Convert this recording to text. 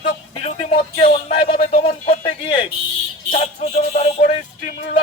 বিরোধী মতকে অন্যায়ভাবে দমন করতে গিয়ে ছাত্র জনতার উপরে স্টিম রুলার।